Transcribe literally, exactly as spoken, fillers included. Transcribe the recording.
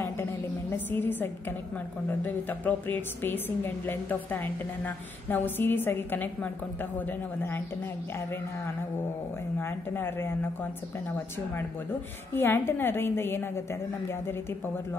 Antenna ಎಲಿಮೆಂಟ್ನ series ಆಗಿ connect ಮಾಡ್ಕೊಂಡು ಹೋದರೆ with appropriate spacing and length of the ಆ್ಯಂಟೆನಾನ ನಾವು ಸೀರೀಸ್ ಆಗಿ ಕನೆಕ್ಟ್ ಮಾಡ್ಕೊತಾ ಹೋದರೆ ನಾವು ಒಂದು ಆ್ಯಂಟೆನಾ ಅರೇನ ನಾವು ಏನು ಆ್ಯಂಟೆನಾ ಅರೇ ಅನ್ನೋ ಕಾನ್ಸೆಪ್ಟನ್ನ ನಾವು ಅಚೀವ್ ಮಾಡ್ಬೋದು. ಈ ಆ್ಯಂಟೆನಾ ಅರೇಯಿಂದ ಏನಾಗುತ್ತೆ ಅಂದರೆ ನಮ್ಗೆ ಯಾವುದೇ ರೀತಿ ಪವರ್ ಲಾಸ್.